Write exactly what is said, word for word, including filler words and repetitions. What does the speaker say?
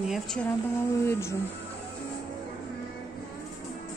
Я вчера была у Эджу.